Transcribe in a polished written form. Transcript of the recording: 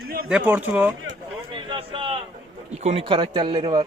Deportivo. İkonik karakterleri var.